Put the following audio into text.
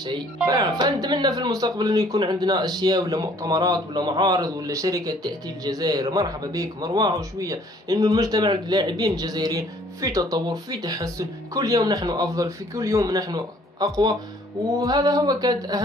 شيء. فنتمنى في المستقبل انه يكون عندنا أشياء ولا مؤتمرات ولا معارض ولا شركة تأتي الجزائر، مرحبا بكم، ارواحوا شوية، لأنه المجتمع اللاعبين الجزائريين في تطور، في تحسن، كل يوم نحن أفضل، في كل يوم نحن أقوى. وهذا هو كانت.